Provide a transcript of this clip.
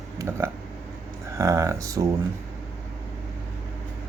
แล้วก็ 50